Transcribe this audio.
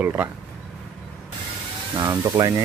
rak. Nah, untuk lainnya.